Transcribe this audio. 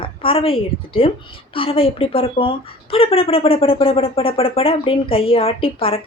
பறவையை எடுத்துகிட்டு பறவை எப்படி பறக்கும்? பட பட பட பட பட பட பட பட பட பட அப்படின்னு கையை ஆட்டி பறக்க.